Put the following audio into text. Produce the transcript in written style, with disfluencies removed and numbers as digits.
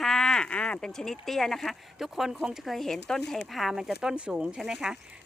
เป็นชนิดเตี้ยนะคะ ทุกคนคงจะเคยเห็นต้นเทพามันจะต้นสูงใช่ไหมคะ